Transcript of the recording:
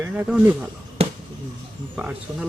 অ্যাকাউন্টই ভালো, পার্সোনাল।